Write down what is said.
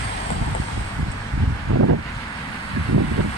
(no speech)